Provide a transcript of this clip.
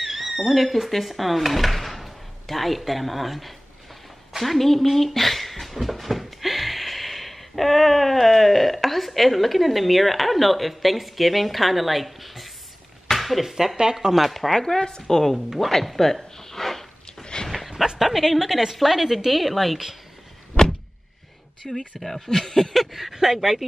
I wonder if it's this diet that I'm on. Do I need meat? I was looking in the mirror. I don't know if Thanksgiving kind of like put a setback on my progress or what, but my stomach ain't looking as flat as it did like 2 weeks ago. Like right